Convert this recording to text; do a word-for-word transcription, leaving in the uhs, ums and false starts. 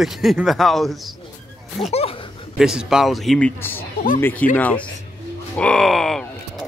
Mickey Mouse. This is Bowser. He meets Mickey Mouse. Oh.